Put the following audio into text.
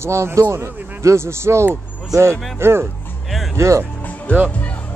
Why I'm doing it. Just to show that Eric. Aaron. Yeah. Yep.